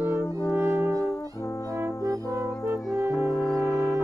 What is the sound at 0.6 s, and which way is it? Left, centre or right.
Brass instrument, right.